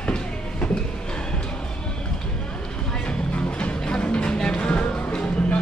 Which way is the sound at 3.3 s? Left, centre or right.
Left.